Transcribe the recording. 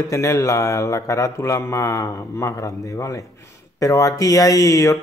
Tener la carátula más grande, ¿vale? Pero aquí hay